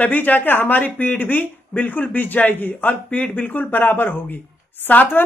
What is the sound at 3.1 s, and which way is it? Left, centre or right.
Speech, left.